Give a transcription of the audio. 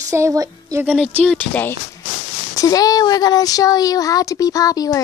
Say what you're gonna do today. Today we're gonna show you how to be popular.